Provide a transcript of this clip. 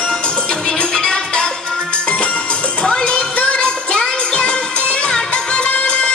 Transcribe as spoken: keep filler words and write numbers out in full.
भोली सूरत जान के हमसे ना टकराना।